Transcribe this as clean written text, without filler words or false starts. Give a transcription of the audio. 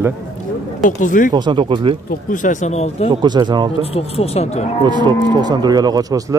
9lik 99lik 986 986 39 94. 39 94 ga aloqa chiqasizlar.